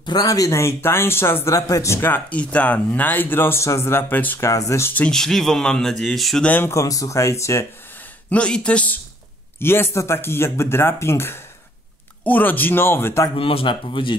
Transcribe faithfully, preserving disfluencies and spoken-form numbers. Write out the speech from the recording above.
Prawie najtańsza zdrapeczka i ta najdroższa zdrapeczka ze szczęśliwą, mam nadzieję, siódemką, słuchajcie. No i też jest to taki jakby draping urodzinowy, tak by można powiedzieć.